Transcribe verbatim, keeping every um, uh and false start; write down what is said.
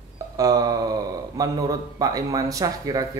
Uh, menurut Pak Imansyah kira-kira.